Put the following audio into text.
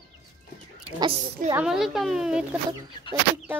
अस्सलाम वालेकुम, उम्मीद करता हूँ।